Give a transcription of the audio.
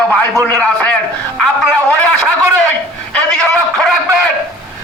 ভাই বোনের আছেন, আপনারা ওই আশা করে এদিকে লক্ষ্য রাখবেন।